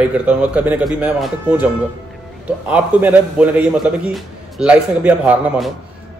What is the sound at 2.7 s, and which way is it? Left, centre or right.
A man's voice, centre.